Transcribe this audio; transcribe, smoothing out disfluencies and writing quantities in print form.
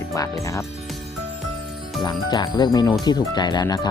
บาทเลยนะครับ หลังจากเลือกเมนูที่ถูกใจแล้วนะครับ